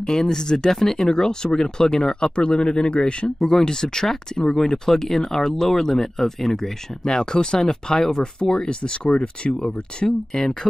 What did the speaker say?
And this is a definite integral, so we're going to plug in our upper limit of integration. We're going to subtract, and we're going to plug in our lower limit of integration. Now, cosine of pi over 4 is the square root of 2 over 2, and